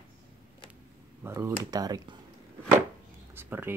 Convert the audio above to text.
Baru ditarik seperti.